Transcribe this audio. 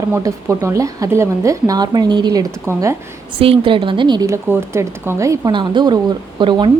Motive போட்டோம்ல, அதில் வந்து normal needle எடுத்துக்கோங்க. சீயிங் த்ரெட் வந்து நீடியில் கோர்த்து எடுத்துக்கோங்க. இப்போ நான் வந்து ஒரு 1